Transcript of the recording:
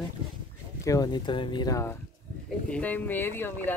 Qué bonito se mira. Está en medio, mira.